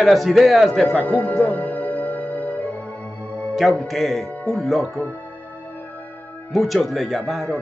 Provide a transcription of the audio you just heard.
Las ideas de Facundo, que aunque un loco, muchos le llamaron.